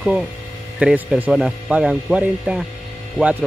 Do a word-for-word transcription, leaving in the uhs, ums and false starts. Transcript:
Tres personas pagan cuarenta, cuatro.